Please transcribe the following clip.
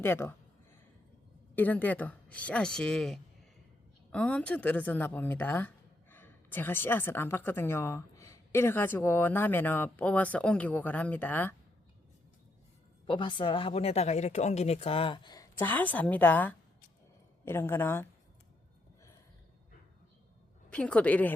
데도 이런 데도 씨앗이 엄청 떨어졌나 봅니다. 제가 씨앗을 안 봤거든요. 이래 가지고 나면은 뽑아서 옮기고 그럽니다. 뽑아서 화분에다가 이렇게 옮기니까 잘 삽니다. 이런 거는 핑크도 이래.